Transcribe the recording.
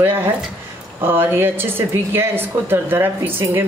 है और ये अच्छे से भीग गया है, इसको दरदरा पीसेंगे।